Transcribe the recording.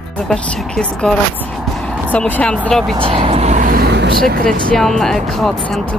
Zobaczcie, jak jest gorąco. Co musiałam zrobić? Przykryć ją kocem.